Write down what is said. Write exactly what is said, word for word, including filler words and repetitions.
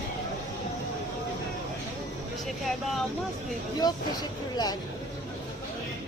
Bir şeker daha almaz mıydın? Yok, teşekkürler.